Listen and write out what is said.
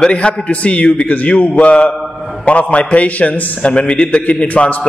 Very happy to see you because you were one of my patients, and when we did the kidney transplant,